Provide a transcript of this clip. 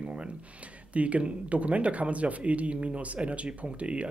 Die Dokumente kann man sich auf edi-energy.de